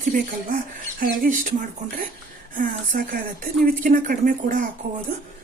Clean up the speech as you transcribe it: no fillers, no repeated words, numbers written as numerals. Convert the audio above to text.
ಬೇಕಲ್ವಾ, ಹಾಗಾಗಿ ಇಷ್ಟು ಮಾಡಿಕೊಂಡ್ರೆ ಸಾಕಾಗತ್ತೆ. ನೀವು ಇದಕ್ಕಿಂತ ಕಡಿಮೆ ಕೂಡ ಹಾಕ್ಕೋಬೋದು.